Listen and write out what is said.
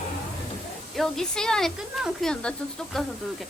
여기 시간이 끝나면 그냥 나 저쪽 가서 놀게.